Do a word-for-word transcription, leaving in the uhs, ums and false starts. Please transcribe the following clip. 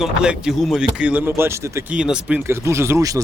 Комплекті гумові килими, бачите, такі на спинках, дуже зручно.